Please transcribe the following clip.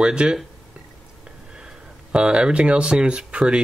Widget. Everything else seems pretty